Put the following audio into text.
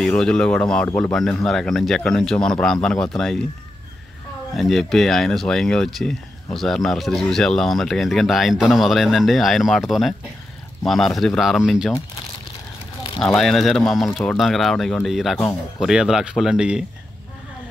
ఈ రోజుల్లో కూడా మామిడి పళ్ళు పండిస్తున్నారు, ఎక్కడి నుంచి ఎక్కడి నుంచో మన ప్రాంతానికి వస్తున్నాయి అని చెప్పి ఆయన స్వయంగా వచ్చి ఒకసారి నర్సరీ చూసి వెళ్దాం అన్నట్టుగా. ఎందుకంటే ఆయనతోనే మొదలైందండి, ఆయన మాటతోనే మా నర్సరీ ప్రారంభించాం. అలా అయినా సరే మమ్మల్ని చూడడానికి రావడం. ఇదిగోండి ఈ రకం కొరియా ద్రాక్ష పళ్ళు అండి ఇవి.